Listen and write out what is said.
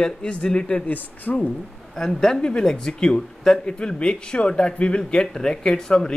IsDeleted is true, and then we will execute. Then it will make sure that we will get record from